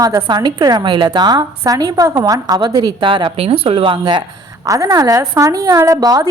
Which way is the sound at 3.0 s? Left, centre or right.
Right.